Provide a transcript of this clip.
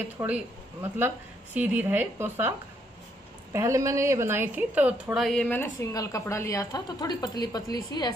थोड़ी मतलब सीधी रहे पोशाक। पहले मैंने ये बनाई थी तो थोड़ा ये मैंने सिंगल कपड़ा लिया था, तो थोड़ी पतली पतली सी।